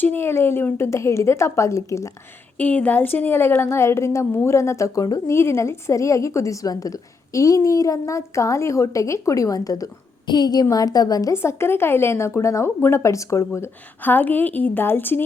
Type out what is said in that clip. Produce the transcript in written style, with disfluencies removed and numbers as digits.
ಎಲೆಯಲ್ಲಿ ಉಂಟು ಅಂತ ಹೇಳಿದರೆ ತಪ್ಪಾಗಲಿಕ್ಕಿಲ್ಲ. ಈ ದಾಲ್ಚಿನ್ನಿ ಎಲೆಗಳನ್ನು 2ರಿಂದ 3 ತಕ್ಕೊಂಡು ನೀರಿನಲ್ಲಿ ಸರಿಯಾಗಿ ಕುದಿಸುವಂಥದ್ದು. ಈ ನೀರನ್ನು ಖಾಲಿ ಹೊಟ್ಟೆಗೆ ಕುಡಿಯುವಂಥದ್ದು. ಹೀಗೆ ಮಾಡ್ತಾ ಬಂದರೆ ಸಕ್ಕರೆ ಕಾಯಿಲೆಯನ್ನು ಕೂಡ ನಾವು ಗುಣಪಡಿಸ್ಕೊಳ್ಬೋದು. ಹಾಗೆಯೇ ಈ ದಾಲ್ಚಿನ್ನಿ.